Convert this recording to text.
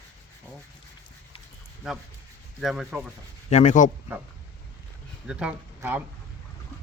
โอ้นับยังไม่ครบนะครับ ยังไม่ครบ ครับจะต้องถาม